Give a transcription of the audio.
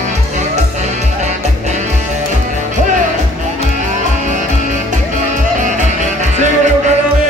Sigur.